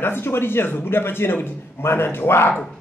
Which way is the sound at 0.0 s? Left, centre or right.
Left.